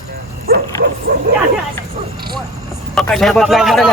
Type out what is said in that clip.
શરબત લાવ.